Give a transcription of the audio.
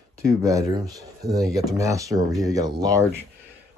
Two bedrooms. And then you got the master over here. You got a large